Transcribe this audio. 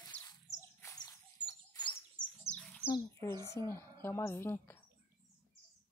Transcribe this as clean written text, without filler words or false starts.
Uma florzinha, é uma vinca.